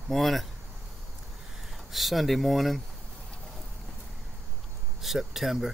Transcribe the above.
Morning. Sunday morning, September.